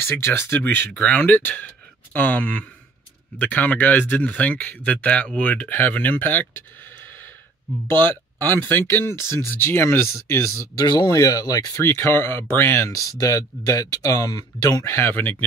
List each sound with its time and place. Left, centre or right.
0.0 s speech: left
10.9 s speech: left
11.8 s speech: left
14.9 s speech: left